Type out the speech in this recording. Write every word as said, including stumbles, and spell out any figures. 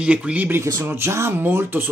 Gli equilibri che sono già molto.